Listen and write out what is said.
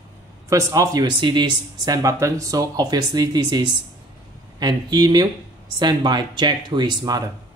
First off, you will see this send button. So obviously this is an email sent by Jack to his mother.